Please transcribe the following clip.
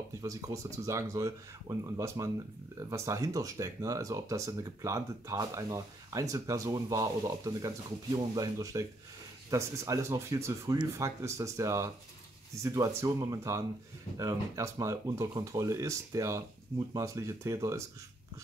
Nicht, was ich groß dazu sagen soll und was dahinter steckt. Ne? Also ob das eine geplante Tat einer Einzelperson war oder ob da eine ganze Gruppierung dahinter steckt. Das ist alles noch viel zu früh. Fakt ist, dass die Situation momentan erstmal unter Kontrolle ist. Der mutmaßliche Täter ist